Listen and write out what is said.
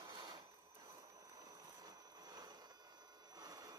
(no speech)